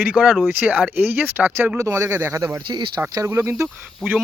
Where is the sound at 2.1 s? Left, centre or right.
Right.